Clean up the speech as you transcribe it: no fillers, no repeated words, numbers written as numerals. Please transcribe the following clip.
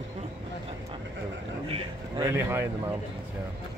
Really high in the mountains, yeah.